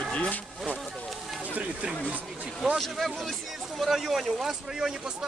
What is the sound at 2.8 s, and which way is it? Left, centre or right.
Speech, centre.